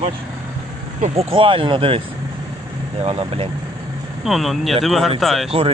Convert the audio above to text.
Бач? Ну, буквально дивись. Де вона, блін. Ну, ні, ти вигортаєш.